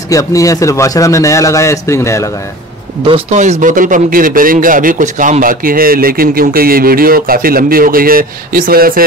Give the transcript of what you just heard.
इसकी अपनी है, सिर्फ वाशर हमने नया लगाया, स्प्रिंग नया लगाया। दोस्तों इस बोतल पंप की रिपेयरिंग का अभी कुछ काम बाकी है, लेकिन क्योंकि ये वीडियो काफ़ी लंबी हो गई है इस वजह से।